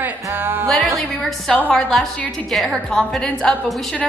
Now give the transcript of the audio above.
Right now. Literally, we worked so hard last year to get her confidence up, but we should have